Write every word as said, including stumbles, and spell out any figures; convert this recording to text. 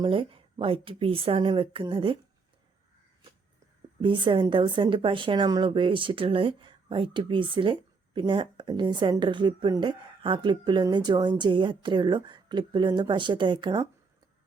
നമ്മൾ വൈറ്റ് പീസാണ് വെക്കുന്നത്. B seven thousand പശയാണ് നമ്മൾ ഉപയോഗിച്ചിട്ടുള്ളത് വൈറ്റ് പീസിൽ. പിന്നെ ഒരു സെൻറ്റർ ക്ലിപ്പുണ്ട്. ആ ക്ലിപ്പിലൊന്ന് ജോയിൻ ചെയ്യുക, അത്രയേ ഉള്ളൂ. ക്ലിപ്പിലൊന്ന് പശ തേക്കണം.